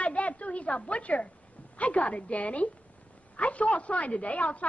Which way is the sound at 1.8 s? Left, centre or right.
Left.